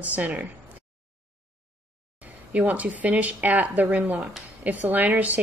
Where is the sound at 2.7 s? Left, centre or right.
Right.